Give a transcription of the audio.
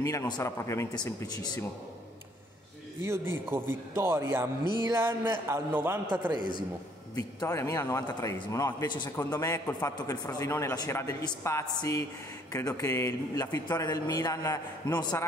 Milan non sarà propriamente semplicissimo. Io dico vittoria Milan al 93esimo. Vittoria Milan al 93esimo, no? Invece secondo me col fatto che il Frosinone lascerà degli spazi, credo che la vittoria del Milan non sarà